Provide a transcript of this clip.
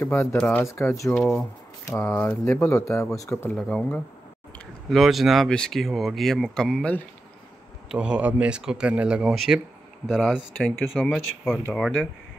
के बाद दराज़ का जो लेबल होता है वो इसके ऊपर लगाऊंगा। लो जनाब, इसकी हो गई है मुकम्मल। तो अब मैं इसको करने लगा हूँ ship. Daraz, thank you so much for the order.